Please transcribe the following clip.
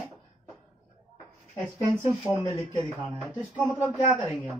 Expansion form में लिख के दिखाना है। तो इसका मतलब क्या करेंगे हम?